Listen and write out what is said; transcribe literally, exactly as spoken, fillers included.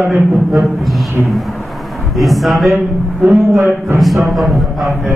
Avec pour propre péché. Et ça même, où est puissant comme capable.